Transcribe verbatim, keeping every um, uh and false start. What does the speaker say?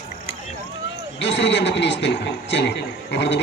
दूसरी गेंद अपनी स्पेल पर चले। Over the.